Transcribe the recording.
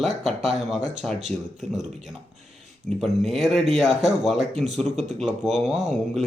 கட்டாயமாக சாட்சியை வைத்து நிரூபிக்கணும். இப்போ நேரடியாக வழக்கின் சுருக்கத்துக்குள்ளே போவோம். உங்களுக்கு.